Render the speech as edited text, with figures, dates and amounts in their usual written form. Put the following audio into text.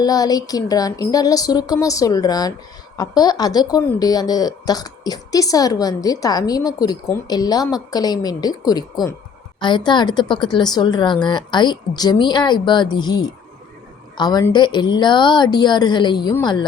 அல்லாஹ் அழைக்கின்றான் என்று அல்லாஹ் சுருக்கமாக சொல்கிறான். அப்போ அதை கொண்டு அந்த இஹ்திசார் வந்து தமீமை குறிக்கும், எல்லா மக்களையும் என்று குறிக்கும். அதைத்தான் அடுத்த பக்கத்தில் சொல்கிறாங்க, ஐ ஜமீஅ இபாதிஹி, அவன்ட எல்லா அடியார்களையும் அல்லாஹ்.